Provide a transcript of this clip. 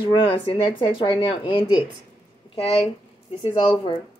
Run. Send that text right now. End it. Okay? This is over.